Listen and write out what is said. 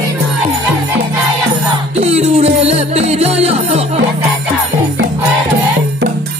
ပြည်သူတွေလည်းတေကြရတော့။